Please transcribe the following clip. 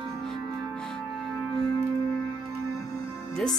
This